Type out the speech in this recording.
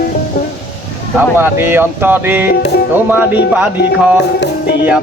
আমারই অন্তরে তোমারই বাড়ি ঘর দিয়া।